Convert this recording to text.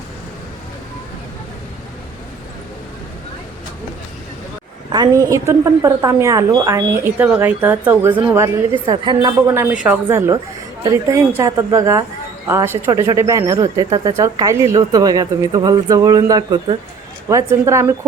आणि इथून पण परत आम्ही आलो आणि इथं बघा, इथं चौघजण उभारलेले दिसतात. ह्यांना बघून आम्ही शॉक झालो. तर इथं ह्यांच्या हातात बघा असे छोटे छोटे बॅनर होते, तर त्याच्यावर काय लिहिलं होतं बघा तुम्ही, तुम्हाला जवळून दाखवतं वाचून. तर आम्ही खूप.